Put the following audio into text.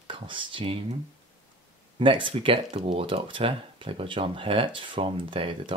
Costume. Next we get the War Doctor, played by John Hurt from The Day of the